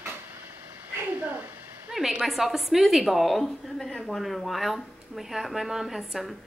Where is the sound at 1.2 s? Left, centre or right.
Right.